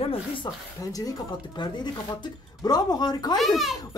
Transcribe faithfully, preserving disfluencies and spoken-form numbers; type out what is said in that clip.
Giremez Nisa. Pencereyi kapattık, perdeyi de kapattık. Bravo, harikaydık.